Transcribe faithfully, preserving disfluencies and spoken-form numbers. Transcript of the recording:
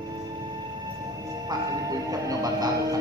Pak, ini punya punya bantal.